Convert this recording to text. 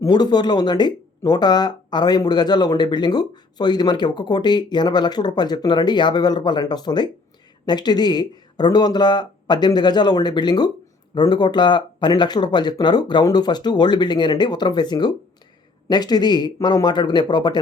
3 ఫ్లోర్లో ఉందండి. 163 గజాల్లో ఉండే బిల్డింగు. సో ఇది మనకి 1,80,00,000 రూపాయలు చెప్తున్నారండి. 50,000 రూపాయలు రెంట్ వస్తుంది. నెక్స్ట్ ఇది 218 గజాల్లో ఉండే బిల్డింగు. 2,12,00,000 రూపాయలు చెప్తున్నారు. Ground first old building ఏనండి, ఉత్తరం ఫేసింగు. నెక్స్ట్ ఇది మనం మాట్లాడుకునే ప్రాపర్టీ.